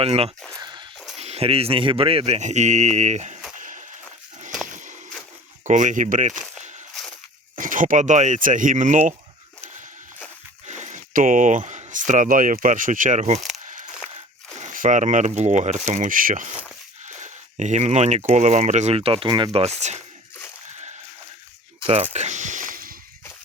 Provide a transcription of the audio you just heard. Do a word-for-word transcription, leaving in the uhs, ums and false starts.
Різні гібриди, і коли гібрид попадається гімно, то страдає в першу чергу фермер-блогер, тому що гімно ніколи вам результату не дасть. Так.